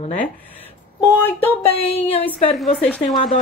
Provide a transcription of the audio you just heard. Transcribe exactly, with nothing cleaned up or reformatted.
Né? Muito bem, eu espero que vocês tenham adorado.